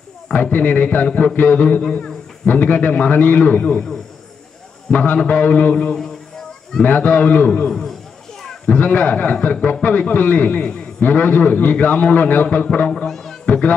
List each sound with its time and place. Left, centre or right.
0.3 s a man's voice: left
1.8 s a man's voice: left
4.9 s a man's voice: left
12.9 s speech: centre
13.5 s speech: left